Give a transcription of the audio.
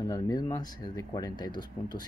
Las mismas, es de 42.5.